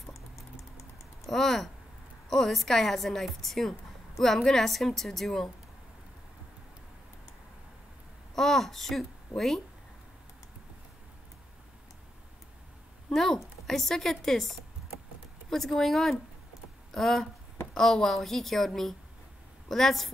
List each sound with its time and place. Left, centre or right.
0.1 s typing: left
1.2 s a woman's voice: centre
8.4 s speech: centre
13.1 s a woman's voice: centre
15.5 s a woman's voice: centre